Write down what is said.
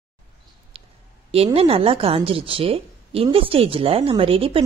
எண்ணெய் நல்லா காஞ்சிருச்சு. இந்த ஸ்டேஜில் நம்ம ரெடி பண்ணி